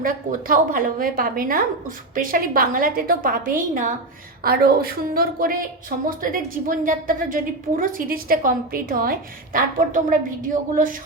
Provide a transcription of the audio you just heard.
কোথাও ভালোভাবে পাবে না, স্পেশালি বাংলাতে তো পাবেই না। আরও সুন্দর করে সমস্ত এদের জীবনযাত্রাটা যদি পুরো সিরিজটা কমপ্লিট হয়, তারপর তোমরা ভিডিওগুলো।